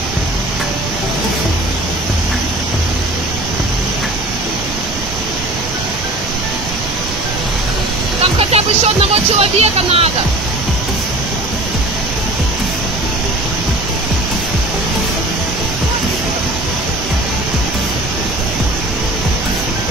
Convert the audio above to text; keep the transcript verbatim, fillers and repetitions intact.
Там хотя бы еще одного человека надо.